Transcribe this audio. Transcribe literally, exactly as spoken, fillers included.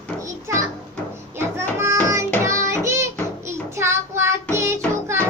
İta ya zaman geldi, İtak vakti çok az.